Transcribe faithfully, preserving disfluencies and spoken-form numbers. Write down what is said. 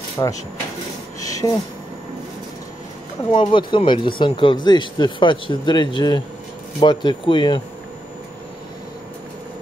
Așa. Și acum văd că merge, se încălzește, face, drege, bate cuie.